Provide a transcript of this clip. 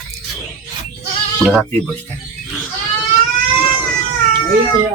Udah sakit, Bos.